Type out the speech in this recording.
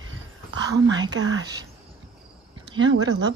Oh my gosh. Yeah, what a lovely